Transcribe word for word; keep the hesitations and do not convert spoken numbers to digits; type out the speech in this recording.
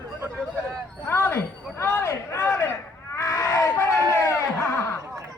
రావాలి, రావాలి, రావాలి. ఆయ్, పడండి.